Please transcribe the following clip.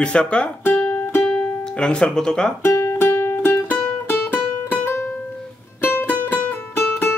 फिर से आपका रंग सरबतों का।